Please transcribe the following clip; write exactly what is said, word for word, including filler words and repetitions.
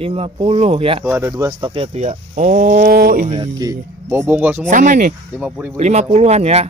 lima puluh ya. Tuh ada dua stoknya tuh ya. Oh, tuh, iya. Bawa bonggol semua. Sama nih. lima puluh ribu. lima puluhan ya.